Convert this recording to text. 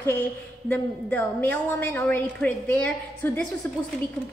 Okay, the mailwoman already put it there. So this was supposed to be